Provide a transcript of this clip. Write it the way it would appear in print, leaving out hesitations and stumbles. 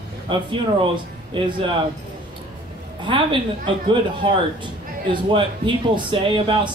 Of funerals is having a good heart is what people say about.